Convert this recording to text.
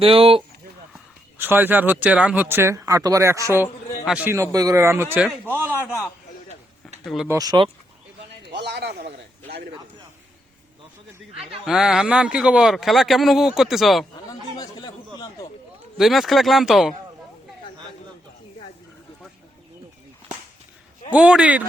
6-4 হচ্ছে, রান হচ্ছে 8 ওভারে 180-90 করে রান হচ্ছে। এগুলো দর্শক। হ্যাঁ হান্নান, কি খবর? খেলা কেমন উপভোগ করতেছ? দুই ম্যাচ খেলা ক্লান্ত। Good hit.